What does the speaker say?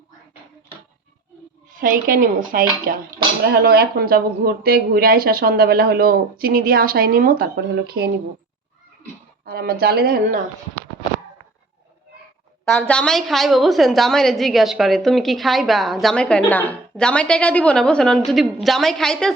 সাইকা নিমু সাইকা। তো আমরা হলো এখন যাব ঘুরতে, ঘুরে আইসা সন্ধ্যাবেলা হলো চিনি দিয়ে আসাই নিমু, তারপরে হলো খেয়ে নিব। আর আমার জালে দেখেন না, তার জামাই খাইবো বুঝছেন, জামাইরে জিজ্ঞেস করে তুমি কি খাইবা, জামাই কয় না, জামাই টাকা দিব না বুঝছেন, যদি জামাই খাইতে।